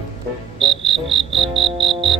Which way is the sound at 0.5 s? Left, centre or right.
Centre.